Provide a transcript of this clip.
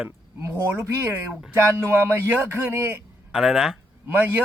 โหลูกพี่จานนัวมาเยอะขึ้นนี่ อะไรนะ มาเยอะ.